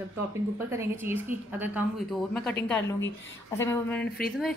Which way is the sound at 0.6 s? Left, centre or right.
Centre.